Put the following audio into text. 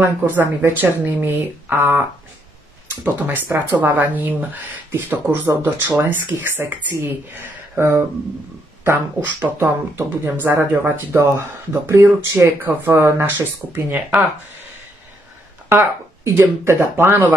Online kurzami večernými a potom aj spracovávaním týchto kurzov do členských sekcií. Tam už potom to budem zaraďovať do príručiek v našej skupine a idem teda plánovať.